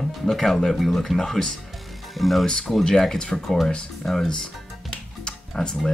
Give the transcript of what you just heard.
Look how lit we look in those school jackets for chorus. That's lit.